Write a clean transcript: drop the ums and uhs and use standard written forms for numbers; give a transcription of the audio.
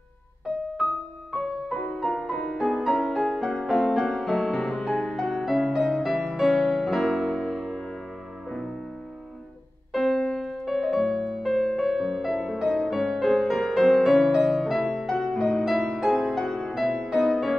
(no speech)